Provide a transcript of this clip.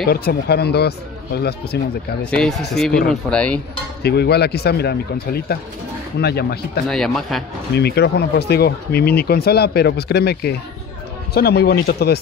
Pero se mojaron dos, pues las pusimos de cabeza. Sí, vimos por ahí. Digo, igual aquí está, mira, mi consolita, una Yamahita. Una Yamaha. Mi micrófono, pues digo, mi mini consola, pero pues créeme que suena muy bonito todo esto.